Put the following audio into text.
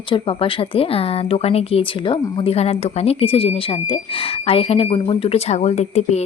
ওর পাপার সাথে দোকানে গিয়েছিল, মুদিখানার দোকানে কিছু জিনিস আনতে। আর এখানে গুনগুন দুটো ছাগল দেখতে পেয়ে।